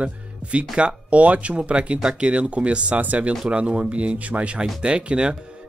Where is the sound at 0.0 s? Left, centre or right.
Right.